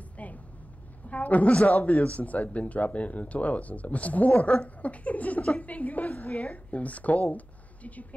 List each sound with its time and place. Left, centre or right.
0.2 s vehicle: left
1.0 s a woman's voice: left